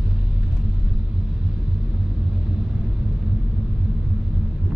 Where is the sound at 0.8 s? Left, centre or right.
Centre.